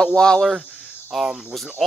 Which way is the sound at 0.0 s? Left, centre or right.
Centre.